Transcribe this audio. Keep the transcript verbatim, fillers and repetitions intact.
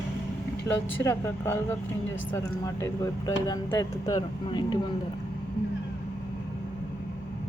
ఇట్లా వచ్చి రకరకాలుగా క్లీన్ చేస్తారనమాట. ఇదిగో ఇప్పుడు ఇదంతా ఎత్తుతారు మన ఇంటి ముందర.